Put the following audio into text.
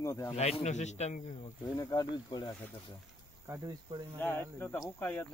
લાઇટનો સિસ્ટમ તો એને કાઢવી જ પડે આ ખેતર. કાઢવી જ પડે. એટલો તો હુકાય.